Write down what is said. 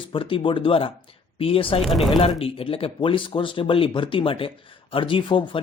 ભરતી બોર્ડ દ્વારા પીએસઆઈ અને એલઆરડી એટલે કે પોલીસ કોન્સ્ટેબલની ભરતી માટે અરજી ફોર્મ ફરી.